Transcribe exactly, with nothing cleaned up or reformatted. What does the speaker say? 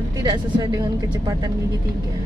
Tidak sesuai dengan kecepatan gigi tiga.